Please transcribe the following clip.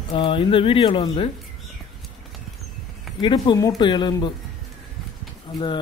இந்த வீடியோவில் வந்து இடுப்பு மூட்டு எலும்பு அந்த